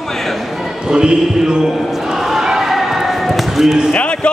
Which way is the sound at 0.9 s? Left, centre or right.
Centre.